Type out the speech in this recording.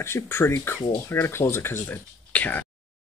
Actually pretty cool. I gotta close it because of the cat.